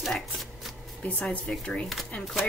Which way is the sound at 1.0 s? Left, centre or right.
Left.